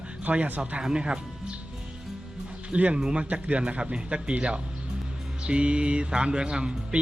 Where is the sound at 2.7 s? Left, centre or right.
Right.